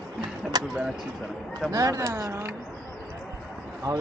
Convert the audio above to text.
Dur ben açayım sana. Sen Neredeler abi?